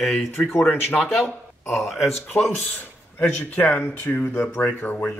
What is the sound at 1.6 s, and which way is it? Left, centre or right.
Speech, centre.